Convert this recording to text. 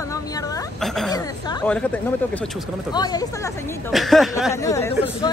No, mierda. ¿Quién está? Oh, aléjate, no me toques, soy chusco, no me toques. Oye, ahí está la ceñito, por favor, saludes.